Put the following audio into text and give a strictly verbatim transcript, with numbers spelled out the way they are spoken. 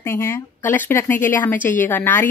हैं। कलश में रखने के लिए हमें चाहिएगा नारियल।